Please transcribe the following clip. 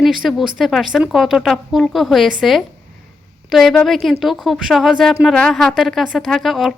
নিশ্চয়ই বুঝতে পারছেন কতটা ফুলকো হয়েছে। তো এভাবে কিন্তু খুব সহজে আপনারা হাতের কাছে থাকা অল্প